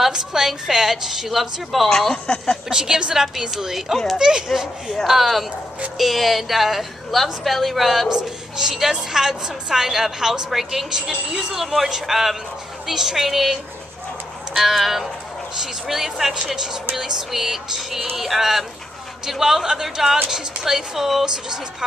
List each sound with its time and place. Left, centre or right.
0.1 s a woman's voice: centre
2.2 s speech: left
2.7 s a woman's voice: centre
8.1 s a woman's voice: centre